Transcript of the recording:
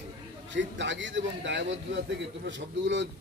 সেই তাগিদ এবং দায়বদ্ধতা থেকে তোমরা শব্দগুলো।